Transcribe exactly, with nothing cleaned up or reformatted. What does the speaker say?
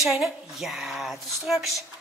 Zijn er? Ja, tot straks.